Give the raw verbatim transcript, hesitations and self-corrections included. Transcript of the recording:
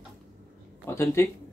Authentic.